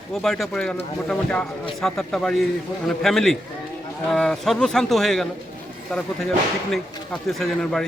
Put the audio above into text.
ও বাড়িটা পড়ে গেল, মোটামুটি 7-8টা বাড়ি মানে ফ্যামিলি সর্বশান্ত হয়ে গেল। তারা কোথায় যাবে ঠিক নেই, আত্মীয় স্বজনের বাড়ি।